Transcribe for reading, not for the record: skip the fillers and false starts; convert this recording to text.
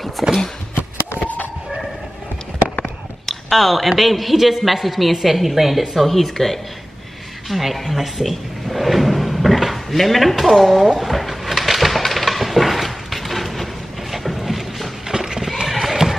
Pizza in. Oh, and babe, he just messaged me and said he landed, so he's good. All right, and let's see. Lemon and pearl.